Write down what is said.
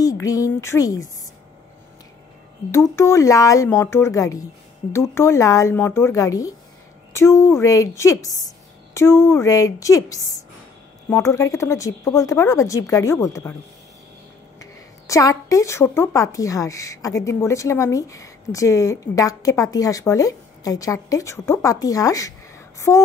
Green trees. দুটো লাল মটর গাড়ি, দুটো লাল মটর গাড়ি, two red jeeps, two red jeeps. Motor গাড়িকে তোমরা জিপও বলতে পারো, আবার জিপ গাড়িও বলতে পারো। চারটে ছোট পাতিহাঁস, আগের দিন বলেছিলাম আমি যে ডাককে পাতিহাঁস বলে, তাই চারটে ছোট পাতিহাঁস। ফোর।